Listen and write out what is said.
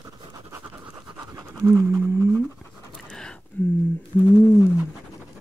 Mm-hmm. Mm-hmm.